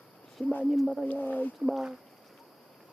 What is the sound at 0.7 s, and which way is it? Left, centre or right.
Speech, centre.